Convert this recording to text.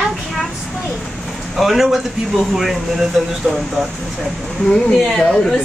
I don't care, I'm just wait. I wonder what the people who were in the thunderstorm thought was happening. Yeah, That would've